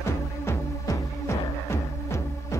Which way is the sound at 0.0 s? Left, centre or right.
Left.